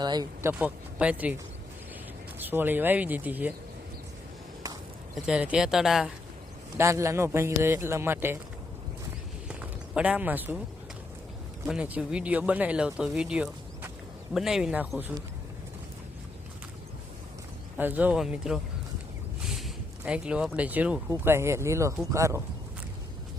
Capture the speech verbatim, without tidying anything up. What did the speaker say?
વાવી ટપક પાતરી સોળી વાવી દીધી છે. અત્યારે તેતડા દાંડલા ન ભાંગી જાય એટલા માટે પડામાં છું. મને થયું વિડીયો બનાવી લઉં તો વિડીયો બનાવી નાખું છું. આ જોવો મિત્રો, એટલું આપણે જીરું સુકાય છે, લીલો સુકારો.